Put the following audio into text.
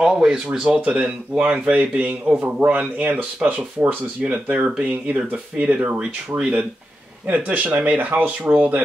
Always resulted in Lang Vei being overrun and the Special Forces unit there being either defeated or retreated. In addition, I made a house rule that